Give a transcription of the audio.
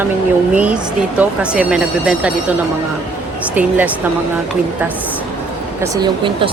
Namin yung maze dito kasi may nagbebenta dito ng mga stainless na mga kwintas. Kasi yung kwintas.